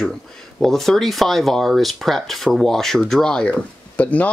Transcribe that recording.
Well, the 35R is prepped for washer dryer, but not